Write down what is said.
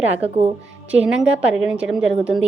రాకకు చిహ్నంగా పరిగణించడం జరుగుతుంది.